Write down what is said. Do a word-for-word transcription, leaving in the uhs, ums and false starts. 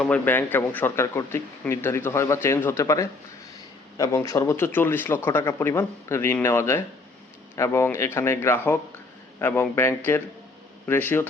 সময় ব্যাংক এবং সরকার কর্তৃক নির্ধারিত হয় বা চেঞ্জ হতে পারে এবং সর্বোচ্চ চল্লিশ লক্ষ টাকা পরিমাণ ঋণ নেওয়া যায় এবং এখানে গ্রাহক এবং ব্যাংকের রেশিও।